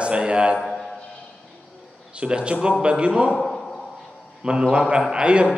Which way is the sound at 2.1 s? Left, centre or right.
Right.